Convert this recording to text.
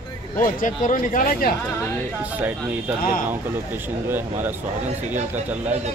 वो चेक करो, निकाला क्या? चल रही है। इस साइड में इधर ये गांव का लोकेशन जो है हमारा सुहागन सीरियल का चल रहा है, जो।